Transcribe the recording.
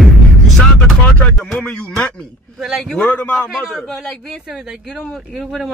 You signed the contract the moment you met me. But like you word of my mother. No, but like being serious, like you wouldn't.